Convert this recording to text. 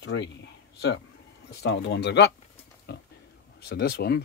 Three. So, let's start with the ones I've got. So this one,